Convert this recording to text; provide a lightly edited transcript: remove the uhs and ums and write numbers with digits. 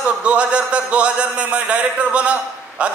तो 2000 तक, 2000 में मैं डायरेक्टर बना।